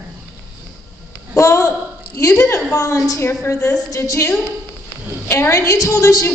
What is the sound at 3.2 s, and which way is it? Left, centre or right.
Speech, left.